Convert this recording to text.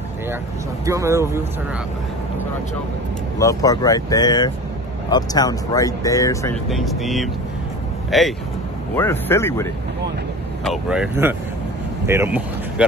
Yeah, so do my little view, turn up. Love Park right there. Uptown's right there. Stranger Things themed. Hey, we're in Philly with it. Oh, right. Hey, got.